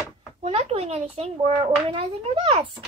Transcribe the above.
We're not doing anything. We're organizing your desk.